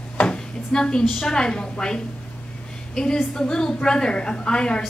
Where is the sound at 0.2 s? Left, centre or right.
Left.